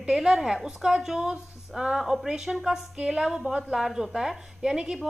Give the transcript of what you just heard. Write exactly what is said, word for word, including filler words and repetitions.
Retailer है उसका जो ऑपरेशन का स्केल है वो बहुत लार्ज होता है, यानी कि।